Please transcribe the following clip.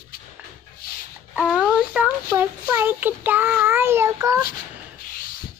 เอาต้องเปิดไฟก็ได้แล้วก็